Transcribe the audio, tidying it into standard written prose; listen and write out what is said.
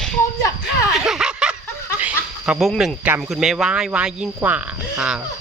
ความอยากขาย ผักบุ้ง1 กรัมคุณแม่ไหว้ไหว้ยิ่งกว่าค่ะ